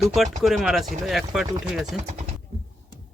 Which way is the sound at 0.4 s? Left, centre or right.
Centre.